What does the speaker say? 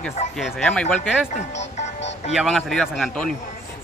Que se llama igual que este, y ya van a salir a San Antonio.